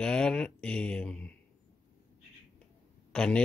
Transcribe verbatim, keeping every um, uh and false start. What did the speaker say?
Eh, canela.